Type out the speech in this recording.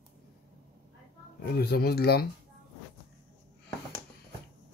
2 চামচ দিলাম।